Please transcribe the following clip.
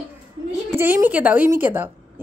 যে ইমিকে দাও, ইমিকে দাও।